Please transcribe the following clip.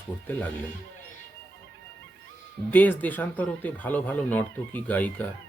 করতে লাগলেন। দেশ দেশান্তর হতে ভালো ভালো নর্তকী গায়িকা